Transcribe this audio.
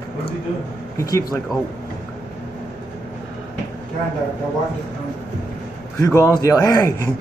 What is he doing? He keeps like, oh. John, the water. You go on yell, hey!